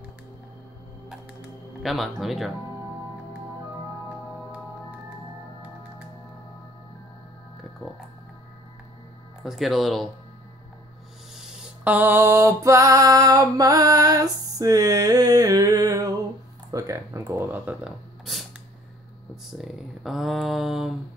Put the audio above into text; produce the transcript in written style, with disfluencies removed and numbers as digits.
Come on, let me draw. Okay, cool. Let's get a little all by myself. Okay, I'm cool about that though. Let's see.